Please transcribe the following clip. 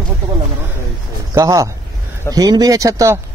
कहा हीन भी है छत्ता।